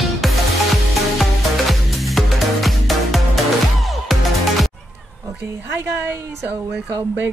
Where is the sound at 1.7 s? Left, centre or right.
Centre.